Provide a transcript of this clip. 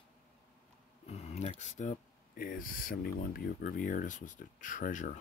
Next up is 71 Buick Riviere. This was the Treasure